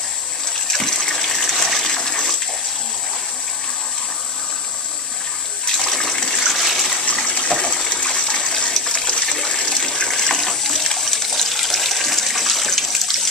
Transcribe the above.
(no speech)